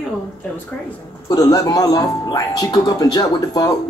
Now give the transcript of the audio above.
That was crazy. Put a lab in my loft. She cook up and jack with the fault.